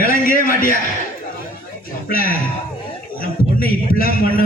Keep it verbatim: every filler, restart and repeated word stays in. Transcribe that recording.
விளங்கவே மாட்டியா. மாப்பிள, என் பொண்ணு இப்படிலாம் பண்ண.